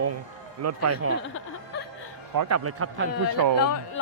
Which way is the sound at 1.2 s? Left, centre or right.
Centre.